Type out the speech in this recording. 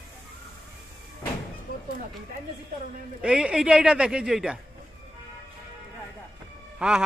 এইটা দেখে যে এইটা। হ্যাঁ।